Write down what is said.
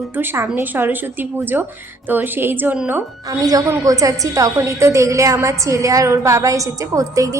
সামনে সরস্বতী পুজো, তো সেই জন্য আমি যখন গোছাচ্ছি তখনই তো দেখলে আমার ছেলে আর ওর বাবা এসেছে। প্রত্যেকদিন।